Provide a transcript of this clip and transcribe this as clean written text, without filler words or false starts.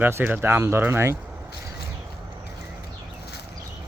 গাছ, এটাতে আম ধরে নাই।